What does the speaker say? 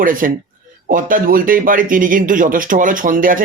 করেছেন। অর্থাৎ বলতেই পারি তিনি কিন্তু যথেষ্ট ভালো ছন্দে আছেন।